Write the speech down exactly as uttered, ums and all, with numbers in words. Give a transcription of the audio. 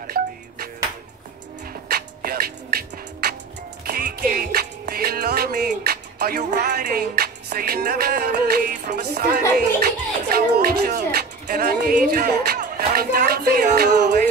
Gotta be real with you. Yeah. Kiki, do you love me? Are you riding? Say you never ever leave from beside me. 'Cause I want you and I need you. And I'm down for you always.